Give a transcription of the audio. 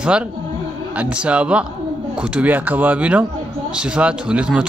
ሰፈር አዲስ አበባ ኮተቤ አካባቢ ነው። ስፋት 200።